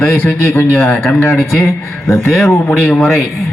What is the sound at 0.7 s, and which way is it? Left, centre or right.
Mantra, centre.